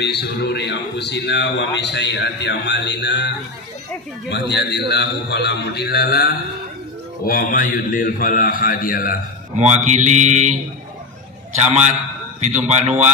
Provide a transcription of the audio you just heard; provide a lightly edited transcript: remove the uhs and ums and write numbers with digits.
Sururi anfusina wa min sayyiati a'malina. Man yahdihillahu fala mudhillalah wa may yudlil fala hadiyalah. Mewakili Camat Pitumpanua.